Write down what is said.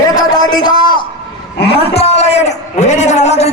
ఏకధాటిగా మంత్రాలయ వేదికను.